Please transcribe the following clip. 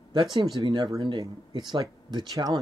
That seems to be never ending. It's like the challenge.